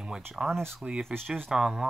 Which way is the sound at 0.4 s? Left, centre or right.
Right.